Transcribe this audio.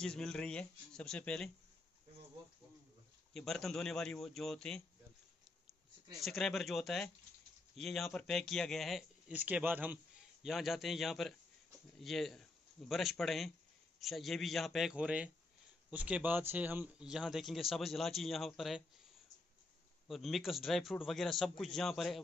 चीज़ मिल रही है। सबसे पहले ये बर्तन धोने वाली वो जो होते हैं स्क्रैबर जो होता है, ये यहाँ पर पैक किया गया है। इसके बाद हम यहाँ जाते हैं, यहाँ पर ये ब्रश पड़े हैं, ये भी यहाँ पैक हो रहे हैं। उसके बाद से हम यहाँ देखेंगे सब्ज़ इलायची यहाँ पर है और mix dry fruit वगैरह सब कुछ यहाँ पर है।